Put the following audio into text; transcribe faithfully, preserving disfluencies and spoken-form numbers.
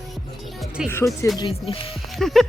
В шоці від жизни.